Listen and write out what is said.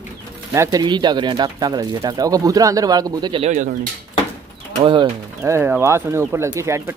मैं 3D तक रहा, टक टक लगी है, टक टक। कबूतर अंदर वाल कबूतर चले हो जा सुननी। ओए होए, आवाज़ सुने ऊपर लगती है शेड पे।